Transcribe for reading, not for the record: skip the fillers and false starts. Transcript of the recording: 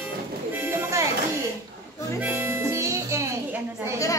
Hindi mo kaya, G. G, A. Ano na?